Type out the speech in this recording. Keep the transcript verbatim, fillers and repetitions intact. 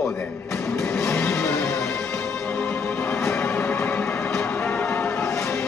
Then.